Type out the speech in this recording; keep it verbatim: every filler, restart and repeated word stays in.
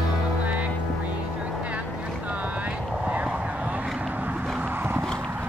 Leg, freeze your cat to your side. There we go.